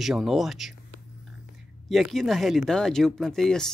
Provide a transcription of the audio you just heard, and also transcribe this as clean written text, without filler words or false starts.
Região norte. E aqui na realidade eu plantei.